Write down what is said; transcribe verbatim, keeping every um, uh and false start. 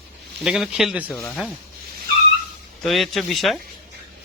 এটা কিন্তু খেলতেছে ওরা। হ্যাঁ, তো এই হচ্ছে বিষয়।